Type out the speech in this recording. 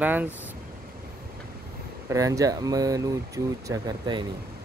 Trans beranjak menuju Jakarta ini.